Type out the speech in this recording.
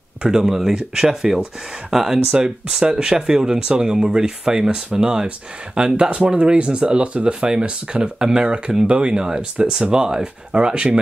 Predominantly Sheffield. And so Sheffield and Solingen were really famous for knives. And that's one of the reasons that a lot of the famous kind of American Bowie knives that survive are actually